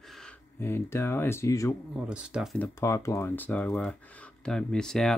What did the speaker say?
And as usual, a lot of stuff in the pipeline, so don't miss out.